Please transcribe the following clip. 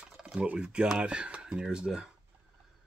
What we've got, and there's the